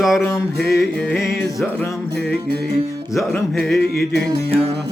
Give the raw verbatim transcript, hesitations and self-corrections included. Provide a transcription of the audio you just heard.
Zarım hey, zarım hey, zarım hey dünya.